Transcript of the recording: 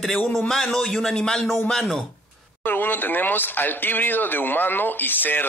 Entre un humano y un animal no humano. Número 1 tenemos al híbrido de humano y cerdo.